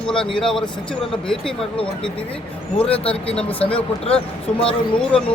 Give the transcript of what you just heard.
ಮೂಲ ನೀರಾವರಿ ಸಚಿವರನ್ನು ಭೇಟಿ ಮಾಡಲು ಹೊರಟಿದ್ದೀವಿ. 3ನೇ ತಾರೀಕಿಗೆ ನಮಗೆ ಸಮಯ ಕೊಟ್ಟರೆ ಸುಮಾರು 100.